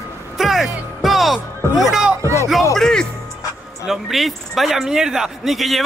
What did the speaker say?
3, 2, 1, ¡lombriz! Lombriz, vaya mierda, ni que lleva.